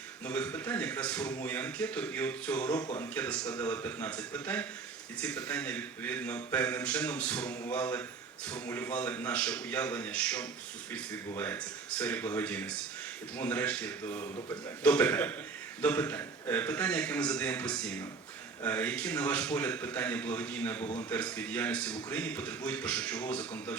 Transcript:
Нових питань якраз формує анкету, і от цього року анкета складала 15 питань, і ці питання, відповідно, певним чином сформулювали наше уявлення, що в суспільстві відбувається в сфері благодійності. І тому нарешті до питань. До питань. Питання, яке ми задаємо постійно. Які, на ваш погляд, питання благодійної або волонтерської діяльності в Україні потребують першочергового законодавчого